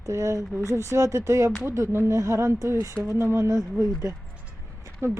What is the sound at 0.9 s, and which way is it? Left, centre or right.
Speech, right.